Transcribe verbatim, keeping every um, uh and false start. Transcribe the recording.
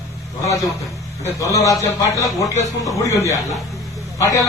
దొరరాజ్యం వస్తుంది అంటే దొరల రాజ్యం పార్టీలకు ఓట్లు వేసుకుంటూ ఊడిగం చేయాలా? పార్టీల.